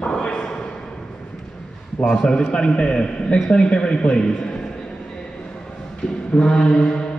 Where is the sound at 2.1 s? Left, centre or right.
Centre.